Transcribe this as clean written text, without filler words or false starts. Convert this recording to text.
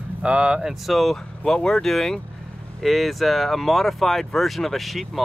And so what we're doing is a modified version of a sheep.